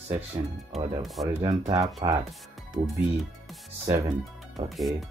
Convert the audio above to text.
Section or the horizontal part will be 7. Okay.